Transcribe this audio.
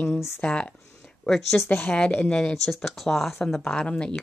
That where it's just the head and then it's just the cloth on the bottom that you